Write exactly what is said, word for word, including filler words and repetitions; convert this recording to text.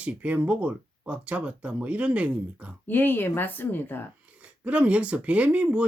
뱀 목을 꽉 잡았다 뭐 이런 내용입니까? 예, 예, 맞습니다. 그럼 여기서 뱀이 무엇?